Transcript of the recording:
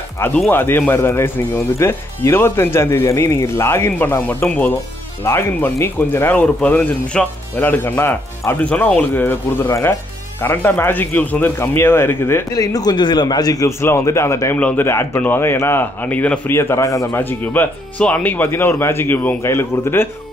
அதுவும் அதே மாதிரி தான் கைஸ். நீங்கள் வந்துட்டு 25ஆம் தேதி அன்றைக்கி நீங்கள் லாகின் பண்ணால் மட்டும் போதும். லாகின் பண்ணி கொஞ்ச நேரம் ஒரு 15 நிமிஷம் விளையாடுக்கண்ணா அப்படின்னு சொன்னால் உங்களுக்கு இதை கொடுத்துட்றாங்க. கரண்ட்டாக மேஜிக் கியூப்ஸ் வந்து கம்மியாக தான் இருக்குது. இதில் இன்னும் கொஞ்சம் சில மேஜிக் கியூப்ஸ்லாம் வந்துட்டு அந்த டைமில் வந்துட்டு ஆட் பண்ணுவாங்க. ஏன்னா அன்றைக்கி தானே ஃப்ரீயாக தராங்க அந்த மேஜிக் கியூபை. ஸோ அன்றைக்கி பார்த்தீங்கன்னா ஒரு மேஜிக் கியூப் உங்கள் கையில் கொடுத்துட்டு